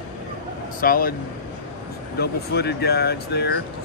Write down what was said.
Solid double-footed guides there.